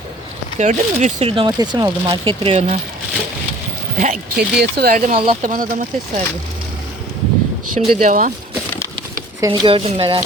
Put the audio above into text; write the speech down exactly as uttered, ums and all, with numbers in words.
Gördün mü, bir sürü domatesim oldu market reyonu. Kediye su verdim, Allah da bana domates verdi. Şimdi devam. Seni gördüm, merak.